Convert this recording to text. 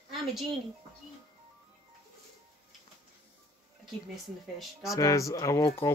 I'm a genie. I keep missing the fish. God damn. Says I woke up.